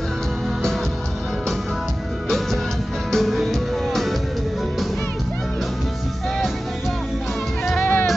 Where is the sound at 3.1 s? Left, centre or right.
Centre.